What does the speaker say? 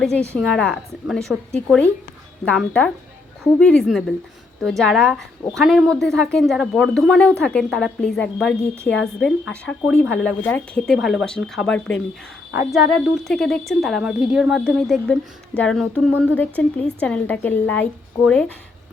যে সিঙাড়া, মানে সত্যি করেই দামটা খুবই রিজনেবল। তো যারা ওখানের মধ্যে থাকেন, যারা বর্ধমানেও থাকেন, তারা প্লিজ একবার গিয়ে খেয়ে আসবেন, আশা করি ভালো লাগবে, যারা খেতে ভালোবাসেন, খাবার প্রেমী। আর যারা দূর থেকে দেখছেন তারা আমার ভিডিওর মাধ্যমেই দেখবেন। যারা নতুন বন্ধু দেখছেন প্লিজ চ্যানেলটাকে লাইক করে।